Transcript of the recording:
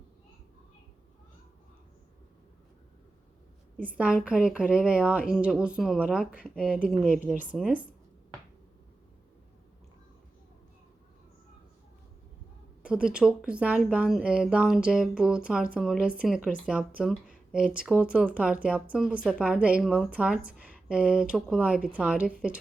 İster kare kare veya ince uzun olarak dilimleyebilirsiniz. Tadı çok güzel. Ben daha önce bu tart hamuruyla Snickers yaptım. Çikolatalı tart yaptım. Bu sefer de elmalı tart. Çok kolay bir tarif ve